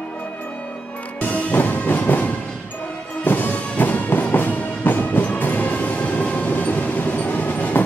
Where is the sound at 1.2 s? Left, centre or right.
Left.